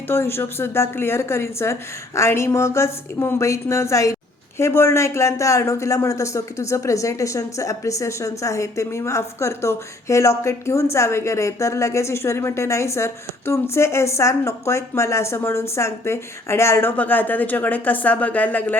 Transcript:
तो हिशोबसुद्धा क्लिअर करीन सर आणि मगच मुंबईतनं जाईल. हे बोलणं ऐकल्यानंतर अर्णव तिला म्हणत असतो की तुझं प्रेझेंटेशनचं ॲप्रिसिएशन्स आहे ते मी माफ करतो, हे लॉकेट घेऊन जा वगैरे. तर लगेच ईश्वरी म्हणते नाही सर, तुमचे एहसान नको आहेत मला, असं म्हणून सांगते. आणि अर्णव बघा आता त्याच्याकडे कसा बघायला लागलाय.